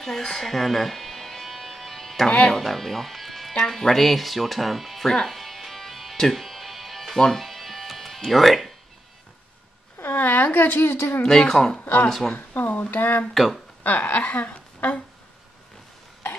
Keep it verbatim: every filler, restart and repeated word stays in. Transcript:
Yeah, no. Downhill, there we are. Down. Ready? It's your turn. Three, Right. two, one. You're in. Alright, I'm gonna choose a different person. No, you can't on Oh. this one. Oh, damn. Go. Uh, uh, uh.